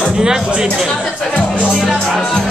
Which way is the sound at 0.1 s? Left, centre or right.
Centre.